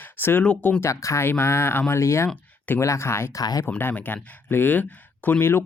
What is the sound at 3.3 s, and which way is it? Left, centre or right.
Speech, left.